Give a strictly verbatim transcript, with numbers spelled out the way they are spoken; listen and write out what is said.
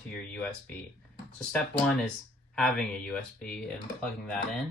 To your U S B. So step one is having a U S B and plugging that in.